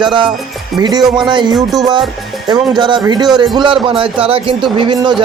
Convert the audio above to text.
যারা ভিডিও বানায় ইউটিউবার এবং যারা ভিডিও রেগুলার বানায় তারা কিন্তু বিভিন্ন।